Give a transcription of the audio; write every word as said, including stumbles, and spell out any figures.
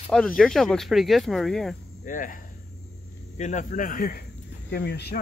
Oh, the dirt jump looks pretty good from over here. Yeah. Good enough for now. Here, give me a shot.